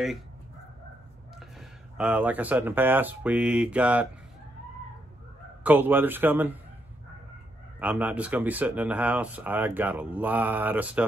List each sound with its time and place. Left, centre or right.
1.6 s speech: centre
5.6 s speech: centre
7.8 s speech: centre